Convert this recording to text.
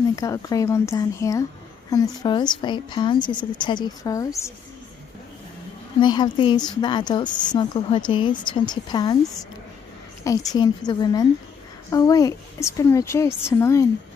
And they got a grey one down here. And the throws for £8. These are the teddy throws. And they have these for the adults, snuggle hoodies, £20. 18 for the women. Oh wait, it's been reduced to 9.